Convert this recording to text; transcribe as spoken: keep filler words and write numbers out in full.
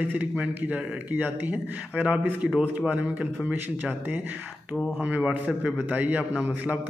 Recommend की जा, की जाती है। अगर आप इसकी डोज़ के बारे में कंफर्मेशन चाहते हैं तो हमें व्हाट्सएप पे बताइए, अपना मसला।